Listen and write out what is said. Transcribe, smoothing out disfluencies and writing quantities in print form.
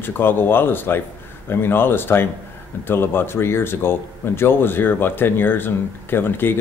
Chicago all his life. I mean, all his time until about 3 years ago. When Joe was here about 10 years and Kevin Keegan.